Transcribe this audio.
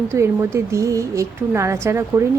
কিন্তু এর মধ্যে দিয়েই একটু নাড়াচাড়া করে।